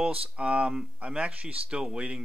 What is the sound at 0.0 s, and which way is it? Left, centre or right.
Speech, right.